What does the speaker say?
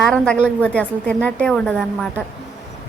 కారం తగలకపోతే అసలు తిన్నట్టే ఉండదు అనమాట.